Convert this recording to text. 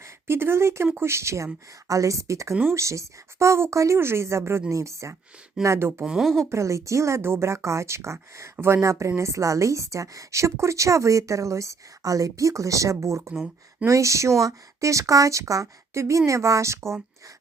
Під великим кущем, але, спіткнувшись, впав у калюжу і забруднився. На допомогу прилетіла добра качка. Вона принесла листя, щоб курча витерлось, але Пік лише буркнув: "Ну і що, ти ж качка, тобі не важко".